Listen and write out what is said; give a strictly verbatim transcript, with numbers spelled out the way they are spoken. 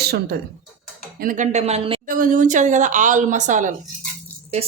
ఉంటుంది. ఎందుకంటే మనం ఇంతకుముందు చూపించేది కదా ఆల్ మసాలాలు.